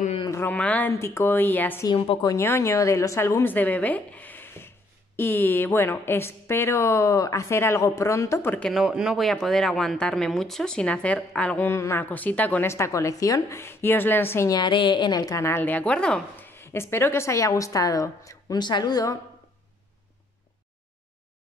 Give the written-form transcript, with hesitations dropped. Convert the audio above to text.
romántico y así un poco ñoño de los álbums de bebé. Y bueno, espero hacer algo pronto porque no voy a poder aguantarme mucho sin hacer alguna cosita con esta colección y os la enseñaré en el canal, ¿de acuerdo? Espero que os haya gustado. Un saludo.